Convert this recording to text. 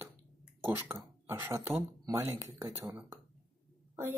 кошка, а chaton – маленький котенок.